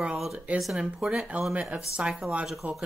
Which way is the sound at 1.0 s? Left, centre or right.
Centre.